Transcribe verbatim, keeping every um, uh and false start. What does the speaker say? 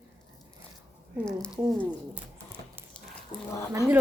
후후. 우와, 만들어.